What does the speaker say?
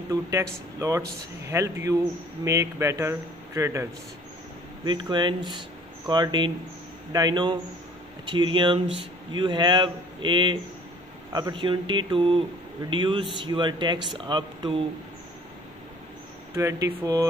To tax lots help you make better traders. Bitcoins, Cardano, Ethereums, you have a opportunity to reduce your tax up to 24.